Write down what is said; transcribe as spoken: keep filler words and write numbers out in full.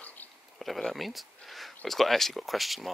whatever that means. Well, it's got actually got question mark.